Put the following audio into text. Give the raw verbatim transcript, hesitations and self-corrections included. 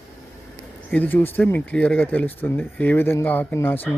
ఇది చూస్తే మీకు క్లియర్గా తెలుస్తుంది ఏ విధంగా ఆకుని నాశనం.